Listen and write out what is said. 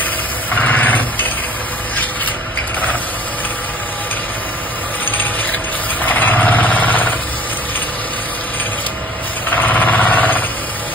(no speech)